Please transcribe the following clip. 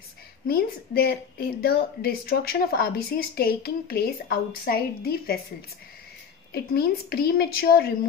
Means the destruction of RBC is taking place outside the vessels. It means premature removal.